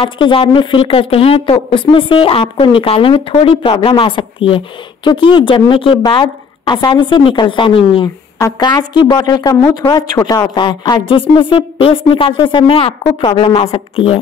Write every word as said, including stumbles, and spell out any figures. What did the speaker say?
कांच के जार में फिल करते हैं तो उसमें से आपको निकालने में थोड़ी प्रॉब्लम आ सकती है, क्योंकि ये जमने के बाद आसानी से निकलता नहीं है और कांच की बोतल का मुंह थोड़ा छोटा होता है और जिसमें से पेस्ट निकालते समय आपको प्रॉब्लम आ सकती है।